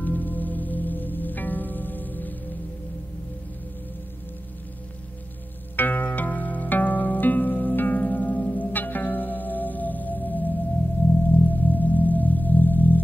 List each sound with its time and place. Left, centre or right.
0.0 s music: left
5.8 s music: left